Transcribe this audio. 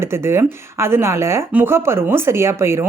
அதனால முகப்பருவும் சரியாக போயிடும்.